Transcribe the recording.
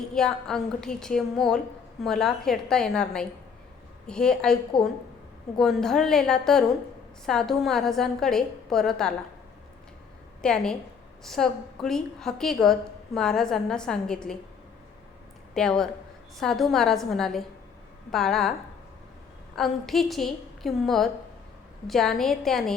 या अंगठीचे मोल मला फेडता येणार नाही. हे ऐकून गोंधळलेला तरुण साधू महाराजांकडे परत आला. त्याने सगळी हकीकत महाराजांना सांगितली. त्यावर साधू महाराज म्हणाले, बाळा, अंगठीची किंमत ज्याने त्याने.